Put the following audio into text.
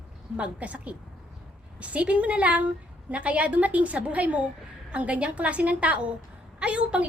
Magkasakit. Isipin mo na lang na kaya dumating sa buhay mo ang ganyang klase ng tao ay upang